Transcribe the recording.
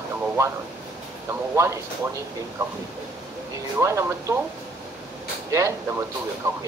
Number one only. Number one is only being calculated. If you want number two, then number two will calculate.